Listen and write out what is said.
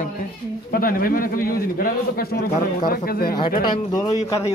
पता नहीं भाई, मैंने कभी यूज नहीं करा, वो तो कस्टमर कर सकते हैं एट ए टाइम दोनों ही कर।